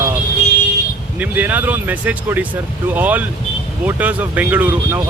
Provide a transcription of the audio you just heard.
ನಿಮ್ದು ಏನಾದರೂ ಒಂದು ಮೆಸೇಜ್ ಕೊಡಿ sir to all voters of Bengaluru. ನಾವು.